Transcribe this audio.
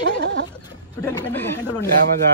छुट्याली पेन्डल पेन्डल। क्या मजा।